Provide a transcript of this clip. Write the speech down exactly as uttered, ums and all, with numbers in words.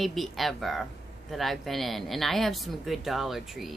Maybe ever that I've been in. And I have some good Dollar Trees.